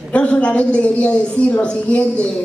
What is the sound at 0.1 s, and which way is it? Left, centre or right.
A woman's voice, left.